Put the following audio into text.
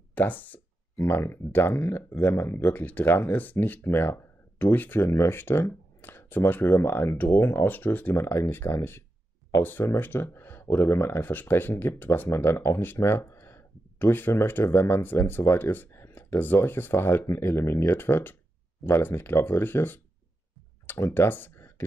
Das man dann, wenn man wirklich dran ist, nicht mehr durchführen möchte. Zum Beispiel, wenn man eine Drohung ausstößt, die man eigentlich gar nicht ausführen möchte, oder wenn man ein Versprechen gibt, was man dann auch nicht mehr durchführen möchte, wenn es soweit ist, dass solches Verhalten eliminiert wird, weil es nicht glaubwürdig ist. Und das